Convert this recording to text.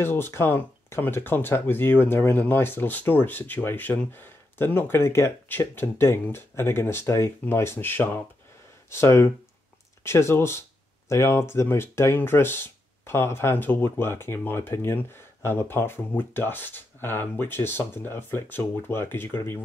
Chisels can't come into contact with you and they're in a nice little storage situation, they're not going to get chipped and dinged, and they're going to stay nice and sharp. So chisels, they are the most dangerous part of handtool woodworking, in my opinion, apart from wood dust, which is something that afflicts all woodworkers. You've got to be